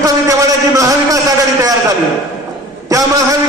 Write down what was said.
विद्यमानाची महाविकास आघाडी तयार झाली. त्या महाविकास.